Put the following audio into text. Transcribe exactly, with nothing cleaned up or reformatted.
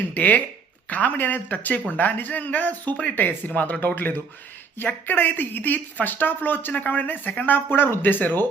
అంటే కామెడీ అనేది టచ్ చేయకుండా నిజంగా సూపర్ హిట్ అయ్యే సినిమా, అందులో డౌట్ లేదు. ఎక్కడైతే ఇది ఫస్ట్ హాఫ్లో వచ్చిన కామెడీని సెకండ్ హాఫ్ కూడా రుద్దేశారు.